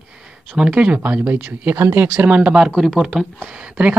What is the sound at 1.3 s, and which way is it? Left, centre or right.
Speech, right.